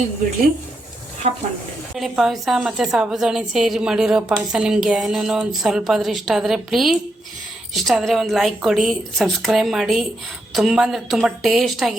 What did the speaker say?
ಬಿಡಲಿ, ಆಫ್ ಮಾಡಿಬಿಡಿ. ಬೇಳೆ ಪಾಯಸ ಮತ್ತು ಸಾಬುದಾಣಿ ಸೇರಿ ಮಾಡಿರೋ ಪಾಯಸ ನಿಮಗೆ ಏನೇನೋ ಒಂದು ಸ್ವಲ್ಪ ಆದರೂ ಇಷ್ಟ ಆದರೆ, ಪ್ಲೀಸ್ ಇಷ್ಟ ಆದರೆ ಒಂದು ಲೈಕ್ ಕೊಡಿ, ಸಬ್ಸ್ಕ್ರೈಬ್ ಮಾಡಿ. ತುಂಬ ಅಂದರೆ ತುಂಬ ಟೇಸ್ಟಾಗಿ.